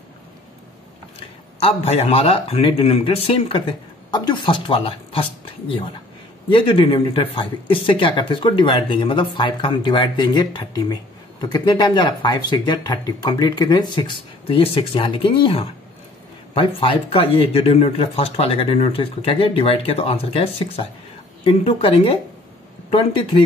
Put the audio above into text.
अब भाई हमारा हमने डिनोमिनेटर सेम करते हैं। अब जो फर्स्ट वाला, फर्स्ट ये वाला, ये जो डिनोमिनेटर 5 है, इससे क्या करते हैं, इसको डिवाइड देंगे, मतलब 5 का हम डिवाइड देंगे 30 में, तो कितने टाइम जा रहा है, 5 6 जा 30, कंप्लीट कितने 6, तो ये 6 यहाँ लिखेंगे। यहाँ भाई 5 का ये जो डिनोमिनेटर फर्स्ट वाले का डिनोमिनेटर इसको क्या किया, डिवाइड किया, तो आंसर क्या है 6 आया। इंटू करेंगे 23।